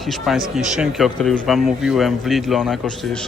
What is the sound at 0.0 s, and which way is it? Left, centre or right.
A man's voice, centre.